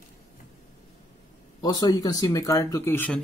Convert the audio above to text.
Also, you can see my current location